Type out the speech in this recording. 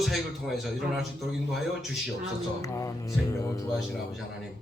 사역을 통해서 일어날 수 있도록 인도하여 주시옵소서. 아멘. 생명을 주하신 아버지 하나님.